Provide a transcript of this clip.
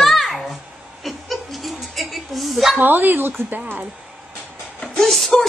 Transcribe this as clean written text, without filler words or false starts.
The quality looks bad. This door.